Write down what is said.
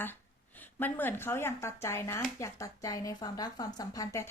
มันเหมือนเขาอยากตัดใจนะ อยากตัดใจในความรักความสัมพันธ์แต่